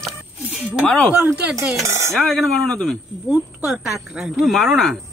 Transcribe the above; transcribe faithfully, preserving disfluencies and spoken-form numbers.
মারো। দে। হ্যাঁ, এখানে মারো না তুমি। বুট কর কাকড়া। তুমি মারো না।